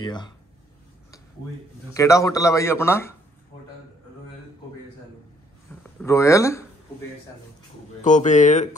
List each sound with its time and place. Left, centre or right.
0.0 s speech: centre
2.0 s speech: centre
5.9 s speech: centre
8.0 s speech: left